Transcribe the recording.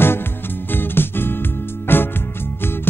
(no speech)